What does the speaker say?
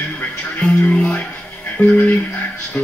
Returning to life and committing acts of